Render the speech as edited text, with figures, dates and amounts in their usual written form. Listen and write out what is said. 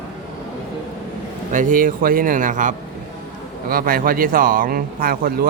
ไปที่ขั้วที่1นะครับ แล้วก็ไปขั้วที่2ผ่านขดลวด